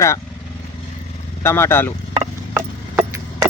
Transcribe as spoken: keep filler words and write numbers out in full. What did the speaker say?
టమాటాలు.